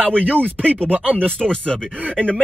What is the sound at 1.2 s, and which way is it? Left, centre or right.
Speech, left.